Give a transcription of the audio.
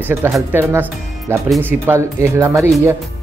Camisetas alternas, la principal es la amarilla.